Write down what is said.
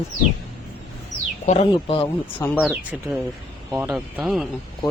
குரங்கு பாவம் சம்பாரிச்சிட்டு போகிறது தான்.